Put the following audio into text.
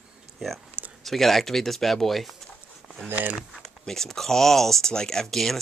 Yeah. So we got to activate this bad boy and then make some calls to like Afghanistan.